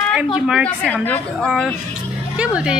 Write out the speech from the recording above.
MG मार्ग से हम लोग क्या बोलते हैं?